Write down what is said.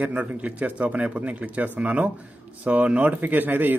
Notification click చేస్తే open అయిపోతుంది. నేను క్లిక్ చేస్తున్నాను. సో నోటిఫికేషన్ అయితే ఈ